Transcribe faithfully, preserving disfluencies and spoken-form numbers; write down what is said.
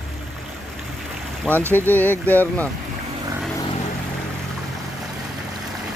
मानशेचे एक देर ना.